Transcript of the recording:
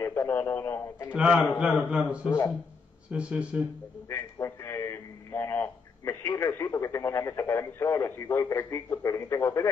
Acá no Claro, sí. ¿Entendés? Entonces, no, me sirve, sí, porque tengo una mesa para mí solo, si voy practico, pero no tengo.